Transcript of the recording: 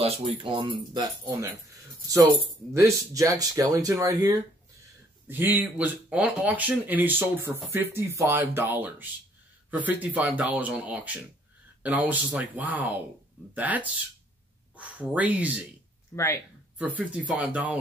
Last week on there. So this Jack Skellington right here, he was on auction and he sold for $55. For $55 on auction. And I was just like, wow, that's crazy. Right. For $55.